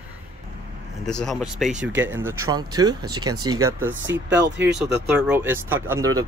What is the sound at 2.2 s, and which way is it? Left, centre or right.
Speech, centre.